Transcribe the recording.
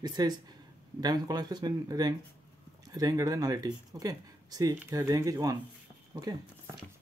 It says dimension column space means rank greater than nullity. Okay, see here rank is 1. Okay.